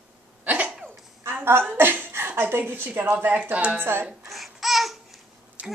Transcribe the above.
I think she got all backed up inside.